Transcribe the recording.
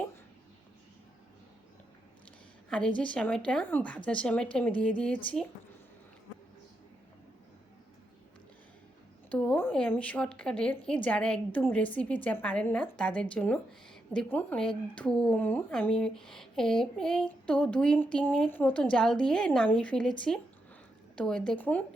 আর এই যে সেমাইটা, ভাজা সেমাইটা আমি দিয়ে দিয়েছি। তো আমি শর্টকাটে কি যারা একদম রেসিপি যা পারেন না তাদের জন্য দেখুন একদম আমি এই তো 2-3 মিনিট মতো জাল দিয়ে নামিয়ে ফেলেছি। তো দেখুন।